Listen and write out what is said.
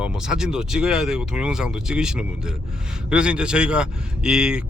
뭐 사진도 찍어야 되고 동영상도 찍으시는 분들. 그래서 이제 저희가 이